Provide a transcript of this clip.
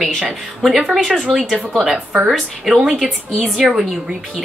When information is really difficult at first, it only gets easier when you repeat.